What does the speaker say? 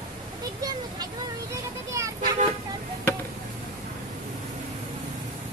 দেখবেন খাইতে পারবো এই জায়গা থেকে আর।